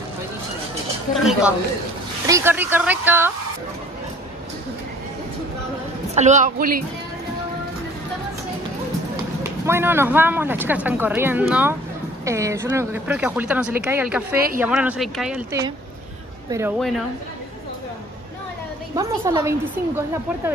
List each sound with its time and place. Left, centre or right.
1.1 s speech: centre
6.1 s a man's voice: centre
9.4 s speech: centre
18.9 s a woman's voice: centre